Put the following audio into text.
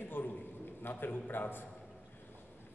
Nefigurují na trhu práce.